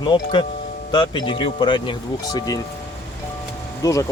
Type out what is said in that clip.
Кнопки та підігрів передніх двох сидінь. Дуже